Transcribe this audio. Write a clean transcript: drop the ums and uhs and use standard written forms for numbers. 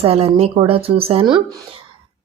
అన్నీ కూడా చూశాను.